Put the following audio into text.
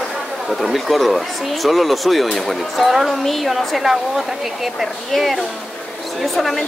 4.000 córdobas. Sí. Solo lo suyo, doña Juanita. Solo lo mío, no sé la otra que perdieron. Yo solamente.